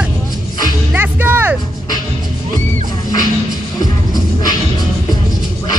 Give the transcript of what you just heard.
Let's go.